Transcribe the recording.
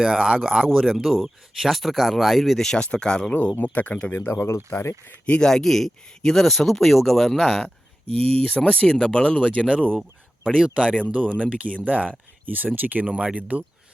ಆಗುವರೆಂದು ಶಾಸ್ತ್ರಕಾರರು, ಆಯುರ್ವೇದ ಶಾಸ್ತ್ರಕಾರರು ಮುಕ್ತಕಂಠದಿಂದ ಹೊಗಳುತ್ತಾರೆ. ಹೀಗಾಗಿ ಇದರ ಸದುಪಯೋಗವನ್ನು ಈ ಸಮಸ್ಯೆಯಿಂದ ಬಳಲುವ ಜನರು ಪಡೆಯುತ್ತಾರೆ ಎಂದು ನಂಬಿಕೆಯಿಂದ ಈ ಸಂಚಿಕೆಯನ್ನು ಮಾಡಿದ್ದು.